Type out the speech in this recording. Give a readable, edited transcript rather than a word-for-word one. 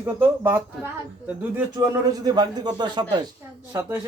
কত? 72। তা 2 দিয়ে 54 যদি ভাগ দিই কত? 27। 27।